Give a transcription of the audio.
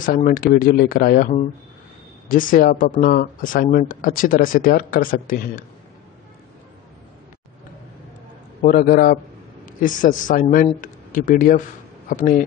Assignment की video लेकर आया हूं, जिससे आप अपना असाइनमेंट अच्छी तरह से तैयार कर सकते हैं। और अगर आप इस असाइनमेंट की पीडीएफ अपने